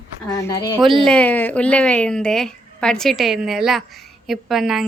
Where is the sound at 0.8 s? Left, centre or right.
Centre.